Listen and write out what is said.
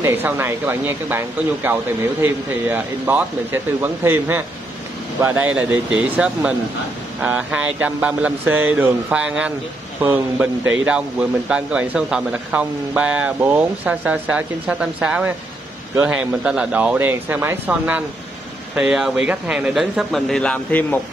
Đèn sau này các bạn nha. Các bạn có nhu cầu tìm hiểu thêm thì inbox mình sẽ tư vấn thêm ha. Và đây là địa chỉ shop mình, 235C đường Phan Anh, phường Bình Trị Đông, quận Bình Tân. Các bạn, số điện thoại mình là 0346669686 ha. Cửa hàng mình tên là Độ Đèn Xe Máy Son Anh. Thì vị khách hàng này đến shop mình thì làm thêm một.